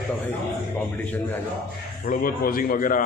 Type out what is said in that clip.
तो भाई कंपटीशन में आ जाओ। थोड़ा बहुत पोजिंग वगैरह।